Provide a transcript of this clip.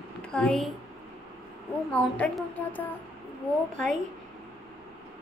भाई वो माउंटेन कौन सा था वो भाई?